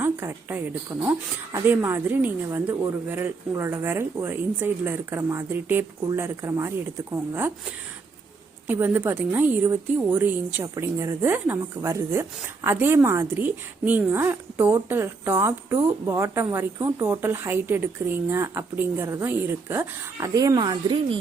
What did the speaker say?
கரெக்டாக எடுக்கணும். அதே மாதிரி நீங்கள் வந்து ஒரு விரல், உங்களோட விரல் ஒரு இன்சைடில் இருக்கிற மாதிரி, டேப்புக்குள்ளே இருக்கிற மாதிரி எடுத்துக்கோங்க. இப்போ வந்து பார்த்திங்கன்னா 21 இன்ச் அப்படிங்கிறது நமக்கு வருது. அதே மாதிரி நீங்கள் total top to bottom வரைக்கும் டோட்டல் ஹைட் எடுக்கிறீங்க அப்படிங்கிறதும் இருக்குது. அதே மாதிரி.